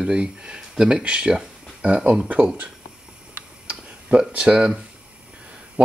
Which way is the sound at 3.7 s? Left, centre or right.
Right.